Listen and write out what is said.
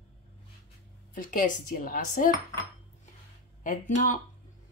في الكاس ديال العصير عندنا.